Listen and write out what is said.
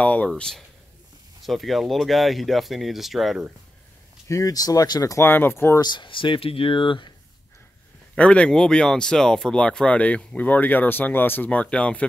So if you got a little guy, he definitely needs a Strider. Huge selection of Klim, of course, safety gear. Everything will be on sale for Black Friday. We've already got our sunglasses marked down.